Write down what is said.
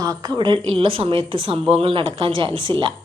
കാക്ക ഇവിടെ ഉള്ള സമയത്ത് സംഭവങ്ങൾ നടക്കാൻ ചാൻസ് ഇല്ല.